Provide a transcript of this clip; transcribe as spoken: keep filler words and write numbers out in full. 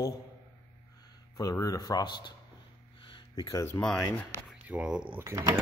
For the rear defrost, because mine, if you want to look in here.